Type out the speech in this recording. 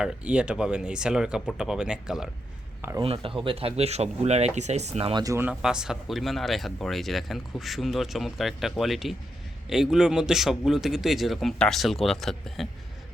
আর ইয়েটা পাবেন, এই সালোয়ারের কাপড়টা পাবেন এক কালার। আর ওড়নাটা হবে থাকবে সবগুলার একই সাইজ, নামাজি ওড়না, 5 হাত পরিমাণ, 2.5 হাত বড়। এই যে দেখেন খুব সুন্দর চমৎকার একটা কোয়ালিটি। এইগুলোর মধ্যে সবগুলোতে কিন্তু এই যেরকম টার্সেল করা থাকবে, হ্যাঁ।